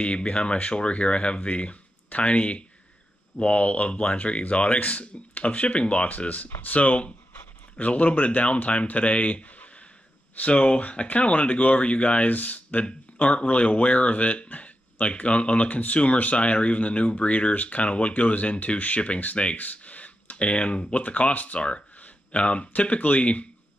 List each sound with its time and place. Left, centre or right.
0.0 s speech: left
12.8 s speech: left